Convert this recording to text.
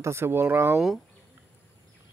से बोल रहा हूँ।